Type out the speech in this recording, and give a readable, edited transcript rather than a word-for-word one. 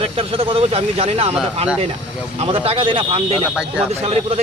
ডাইরেক্টরের সাথে কথা বলছি, আমি জানি না, আমাদের ফান্ড দেয় না, আমাদের টাকা দেয় না, ফান্ড দেয় না, তোমাদের স্যালারি কোথা থেকে?